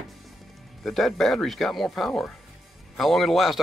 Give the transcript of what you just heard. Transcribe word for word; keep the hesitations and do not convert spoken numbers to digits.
that that battery's got more power. How long it'll last,